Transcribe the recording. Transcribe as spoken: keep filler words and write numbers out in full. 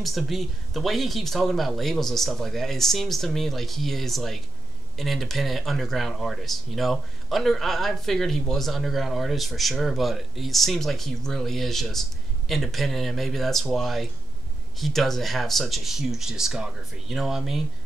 To be the way he keeps talking about labels and stuff like that, it seems to me like he is like an independent underground artist, you know? Under I, I figured he was an underground artist for sure, but it seems like he really is just independent, and maybe that's why he doesn't have such a huge discography, you know what I mean?